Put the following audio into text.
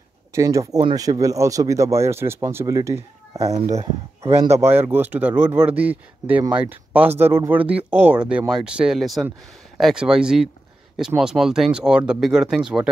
Change of ownership will also be the buyer's responsibility. And when the buyer goes to the roadworthy, they might pass the roadworthy, or they might say, listen, XYZ, small, small things or the bigger things, whatever.